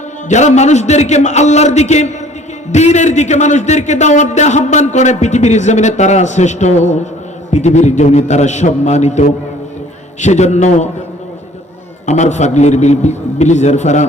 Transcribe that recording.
যারা মানুষদেরকে আল্লাহর দিকে, দ্বীনের দিকে মানুষদেরকে দাওয়াত দেয়, আহ্বান করে, পৃথিবীর জমিনে তারা শ্রেষ্ঠ, পৃথিবীর জমিনে তারা সম্মানিত। সেজন্য আমার ফাগলির বিলিজের ফারা।